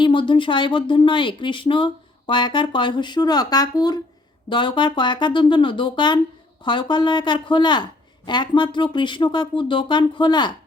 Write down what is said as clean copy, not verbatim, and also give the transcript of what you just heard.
মধ্যন শয় মধ্যন নয় কৃষ্ণ, কয়াকার কয় হস্যুর কাকুর, দয়কার কয়াকার দন্তন্য দোকান, ক্ষয়কার লয়াকার খোলা, একমাত্র কৃষ্ণ কাকুর দোকান খোলা।